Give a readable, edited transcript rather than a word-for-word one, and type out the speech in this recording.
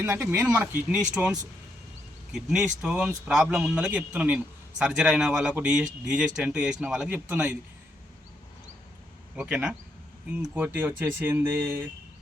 ఏంటంటే మెయిన్ మన kidney stones problem ఉన్న వాళ్ళకి చెప్తున్నా నేను. సర్జరీ అయిన వాళ్ళకు, డీజే స్టెంట్ చేసిన వాళ్ళకి చెప్తున్నా ఇది, ఓకేనా? ఇంకోటి వచ్చేసి ఏంది?